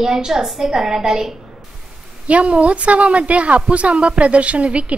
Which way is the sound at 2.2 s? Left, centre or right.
Right.